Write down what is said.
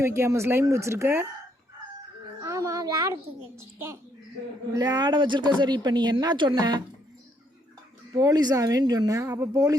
வைக்காம ஸ்லைம் வச்சுருக்க? ஆமாம், விளையாடுறதுக்கு வச்சுருக்கேன். விளையாட வச்சுருக்க. சரி, இப்போ நீ என்ன சொன்ன? போலீஸ் ஆவேன்னு சொன்ன. அப்போ போலீஸ்.